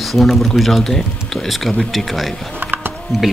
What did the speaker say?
Phone number कुछ डालते हैं तो इसका भी टिक आएगा।